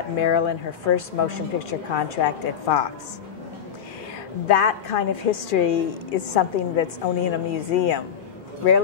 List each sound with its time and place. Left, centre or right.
0.2 s a woman's voice: left
4.5 s a woman's voice: left